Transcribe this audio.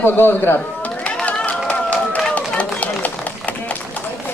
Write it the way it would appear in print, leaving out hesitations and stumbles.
Благоевград.